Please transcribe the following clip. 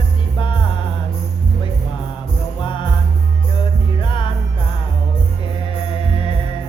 ที่บ้านสวยกว่าเมื่อวาน เจอที่ร้านเก่าแก่